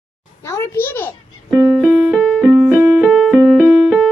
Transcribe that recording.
Now repeat it.